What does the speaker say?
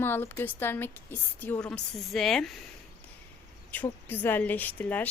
Alıp göstermek istiyorum size. Çok güzelleştiler.